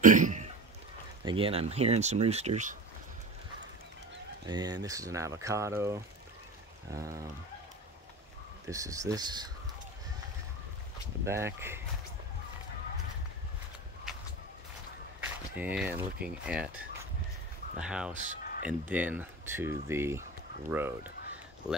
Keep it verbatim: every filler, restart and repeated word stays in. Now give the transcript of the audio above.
Again, I'm hearing some roosters. And this is an avocado. Um, this is this, the back. And looking at the house and then to the road.